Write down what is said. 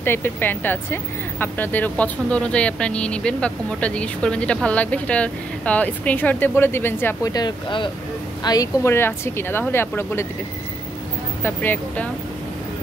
টাইপের প্যান্ট আছে, আপনাদের পছন্দ অনুযায়ী আপনারা নিয়ে নেবেন বা কোমরটা জিজ্ঞেস করবেন, যেটা ভালো লাগবে সেটা স্ক্রিনশট দিয়ে বলে দিবেন যে আপু এটা এই কোমরের আছে কিনা, তাহলে আপুরা বলে দিবে। তারপরে একটা।